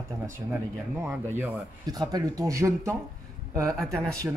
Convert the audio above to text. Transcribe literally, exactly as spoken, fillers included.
International également, hein. D'ailleurs, tu te rappelles de ton jeune temps euh, international?